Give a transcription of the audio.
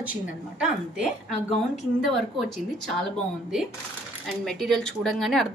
వచ్చిందనమాట, అంతే. ఆ గౌన్ కింద వరకు వచ్చింది, చాలా బాగుంది. అండ్ మెటీరియల్ చూడంగానే.